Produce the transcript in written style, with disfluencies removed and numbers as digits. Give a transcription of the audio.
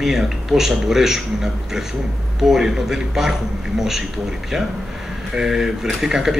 Του πώς θα μπορέσουμε να βρεθούν πόροι, ενώ δεν υπάρχουν δημόσιοι πόροι πια. Βρεθήκαν κάποια